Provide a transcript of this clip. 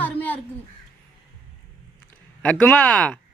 அருமையா இருக்குது. அக்குமா.